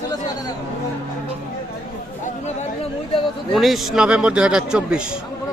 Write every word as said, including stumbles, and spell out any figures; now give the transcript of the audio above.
উনিশ নভেম্বর দু হাজার চব্বিশ।